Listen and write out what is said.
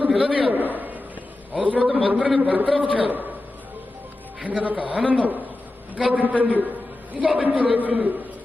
నిలదీయాలి, అవసరమైతే మంత్రిని బర్తరఫ్ చేయాలి. ఆయనకి అదొక ఆనందం. ఇంకా తిట్టండి, ఇంకా తిట్టు రైతుల్ని.